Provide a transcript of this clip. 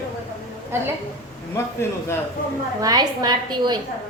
એટલે મસ્તીનું સારું. વાઈસ મારતી હોય.